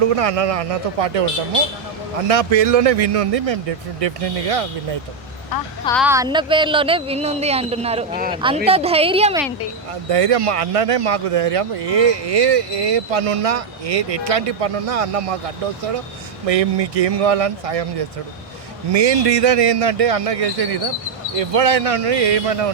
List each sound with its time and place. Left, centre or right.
0.0 s speech: right
2.2 s speech: right
5.8 s speech: centre
10.1 s speech: right
16.5 s speech: right